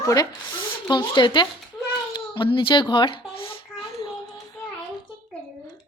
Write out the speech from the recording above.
পড়ে হোমস্টেতে, নিচে ঘর।